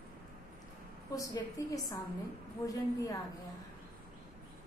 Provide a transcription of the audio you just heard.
उस व्यक्ति के सामने भोजन भी आ गया।